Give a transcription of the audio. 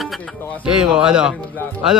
Game mo, ano? Ano?